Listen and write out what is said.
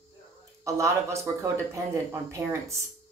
A lot of us were codependent on parents.